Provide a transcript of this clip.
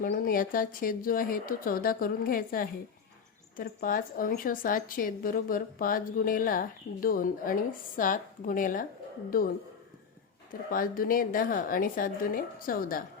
म्हणून याचा छेद जो आहे तो 14 करून घ्यायचा आहे. तर 5 अंश 7 छेद बरोबर 5 गुणेला 2 आणि 7 गुणेला 2. तर 5 दुने 10 आणि 7 दुने 14.